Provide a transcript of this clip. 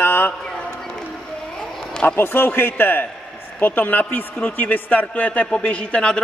A poslouchejte, potom na písknutí vystartujete, poběžíte na